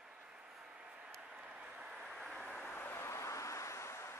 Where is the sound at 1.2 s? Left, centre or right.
Centre.